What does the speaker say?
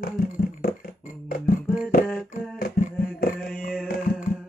Uno beraka tagaya.